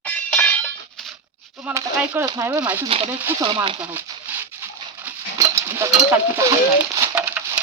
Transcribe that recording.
तुम्हाला तर काही कळत नाही होय माय, तुम्ही तर लय कुशळ माणसं आहोत. जिथं खाताल तिथं खाणार.